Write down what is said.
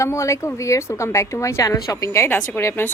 আসসালামু আলাইকুম viewers, welcome back to my channel Shopping Guide. আশা করি আপনারা